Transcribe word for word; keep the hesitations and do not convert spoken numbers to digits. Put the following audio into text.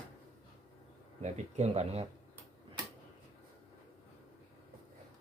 เดี๋ยวปิดเครื่องก่อนนะครับ